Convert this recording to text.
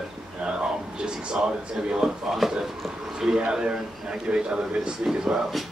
I'm just excited. It's going to be a lot of fun to be out there and give each other a bit of stick as well.